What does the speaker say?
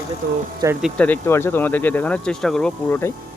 তো চারিদিকটা দেখতে পাচ্ছ, তোমাদেরকে দেখানোর চেষ্টা করবো পুরোটাই।